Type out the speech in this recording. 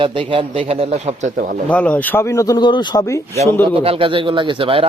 দেখেন দেখে নিলে সবচাইতে ভালো। ভালো হয়। সবই নতুন গরু, সবই সুন্দর গরু। কালকে যেগুলো গেছে ভাই।